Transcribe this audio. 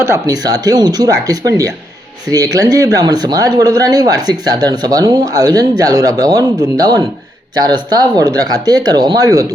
આપની સાથે હું છું રાકેશ પંડ્યા. શ્રી એકલંજી બ્રાહ્મણ સમાજ વડોદરાની વાર્ષિક સાધારણ સભાનું આયોજન જાલોરા ભવન, વૃંદાવન ચાર રસ્તા, વડોદરા ખાતે કરવામાં આવ્યું હતું.